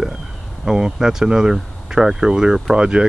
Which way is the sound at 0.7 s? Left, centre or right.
Centre.